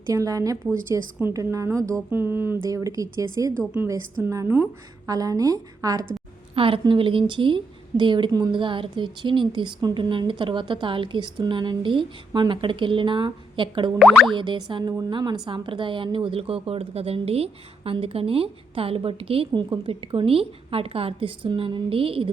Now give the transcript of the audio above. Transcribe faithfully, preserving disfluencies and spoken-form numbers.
నిత్యంలానే పూజ చేసుకుంటున్నాను. ధూపం దేవుడికి ఇచ్చేసి ధూపం వేస్తున్నాను. అలానే ఆరతి ఆరతిని వెలిగించి దేవుడికి ముందుగా ఆరతి ఇచ్చి నేను తీసుకుంటున్నానండి. తర్వాత తాళికి ఇస్తున్నానండి. మనం ఎక్కడికి వెళ్ళినా, ఎక్కడ ఉన్నా, ఏ దేశాన్ని ఉన్నా మన సాంప్రదాయాన్ని వదులుకోకూడదు కదండి. అందుకనే తాళిబొట్టుకి కుంకుమ పెట్టుకొని వాటికి ఆరతిస్తున్నానండి. ఇది.